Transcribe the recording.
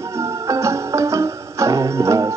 And